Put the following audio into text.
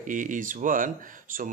A is 1, so